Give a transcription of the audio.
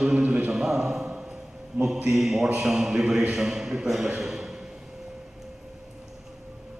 சொல்லி சொன்னால் முக்தி, மோட்சம், லிபரேஷன் இப்படி பேரில் சொல்லுவோம்.